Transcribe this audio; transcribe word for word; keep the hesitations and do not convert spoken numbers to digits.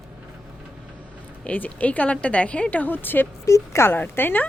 এই যে এই কালারটা দেখেন, এটা হচ্ছে পিত কালার, তাই না?